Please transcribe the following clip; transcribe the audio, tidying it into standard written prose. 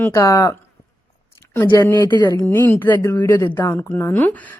ఇంకా జర్నీ అయితే జరిగింది. ఇంటి దగ్గర వీడియో తెద్దాం అనుకున్నాను.